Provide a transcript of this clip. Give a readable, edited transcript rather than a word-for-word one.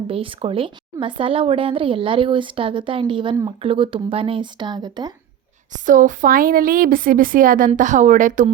ಬೇಯಿಸ್ಕೊಳ್ಳಿ. ಮಸಾಲ ವಡೆ ಅಂದರೆ ಎಲ್ಲರಿಗೂ ಇಷ್ಟ ಆಗುತ್ತೆ ಆ್ಯಂಡ್ ಈವನ್ ಮಕ್ಳಿಗೂ ತುಂಬಾ ಇಷ್ಟ ಆಗುತ್ತೆ. ಸೊ ಫೈನಲಿ ಬಿಸಿ ಬಿಸಿಯಾದಂತಹ ವಡೆ ತುಂಬ.